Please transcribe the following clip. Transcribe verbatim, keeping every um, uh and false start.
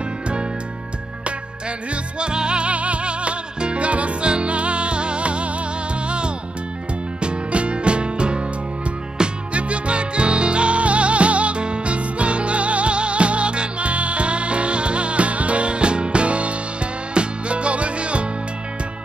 And here's what I've gotta say now. If you think your love is stronger than mine, then go to him.